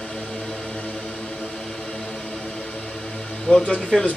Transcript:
Well, it doesn't feel as